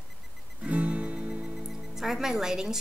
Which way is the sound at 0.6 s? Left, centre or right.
Right.